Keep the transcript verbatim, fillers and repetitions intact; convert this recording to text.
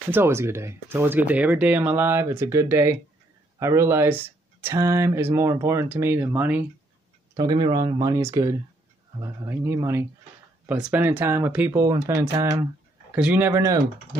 It's always a good day. It's always a good day. Every day I'm alive, it's a good day. I realize time is more important to me than money. Don't get me wrong, money is good. I, I need money. But spending time with people and spending time, 'cause you never know.